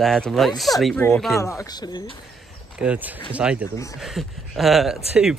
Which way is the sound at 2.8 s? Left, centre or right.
Centre.